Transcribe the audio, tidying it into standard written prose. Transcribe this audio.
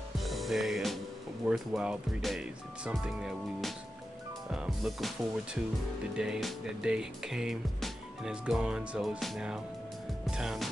A very worthwhile 3 days. It's something that we was looking forward to. That day came and it's gone, so it's now time.